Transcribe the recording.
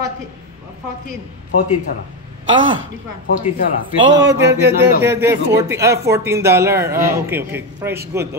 14. 14 dollar. Ah! This one. $14. Oh, they're $14. Ah, okay. Price good.